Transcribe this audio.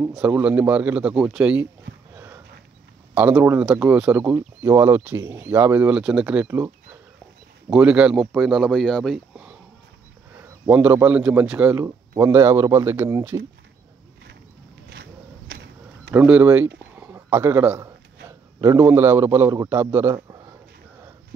సరుకులు అన్ని మార్కెట్లో తక్కువ వచ్చాయి. అనంతపురం తక్కువ సరుకు ఇవాళ వచ్చి 55,000 చిన్న క్రేట్లు, గోలికాయలు 30, 40, 50, 100 రూపాయల నుంచి మంచి కాయలు 150 రూపాయల దగ్గర నుంచి 220, అక్కడక్కడ 250 రూపాయల వరకు టాప్ ధర.